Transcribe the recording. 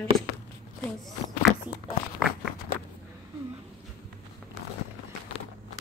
I'm just putting the seat up.